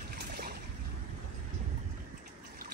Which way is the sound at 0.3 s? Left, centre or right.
Right.